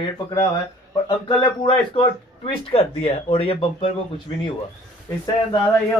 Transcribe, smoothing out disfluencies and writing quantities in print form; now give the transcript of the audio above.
पकड़ा हुआ है और अंकल ने पूरा इसको ट्विस्ट कर दिया है और ये बम्पर को कुछ भी नहीं हुआ। इससे अंदाजा ये।